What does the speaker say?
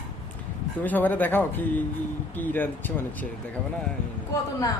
তুমি সবাই দেখাও কি কি কি দিচ্ছে, মানে দেখাবো না? কত না।